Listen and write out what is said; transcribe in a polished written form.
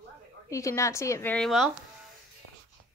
You cannot see it very well.